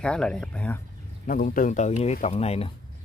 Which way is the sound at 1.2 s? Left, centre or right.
Left.